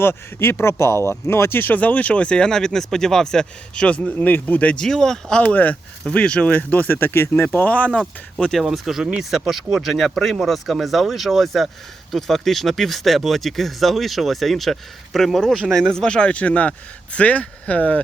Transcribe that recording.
І пропало. Ну а ті, що залишилися, я навіть не сподівався, що з них буде діло, але вижили досить таки непогано. От я вам скажу, місце пошкодження приморозками залишилося. Тут фактично півстебла тільки залишилося, інше приморожене. І незважаючи на це,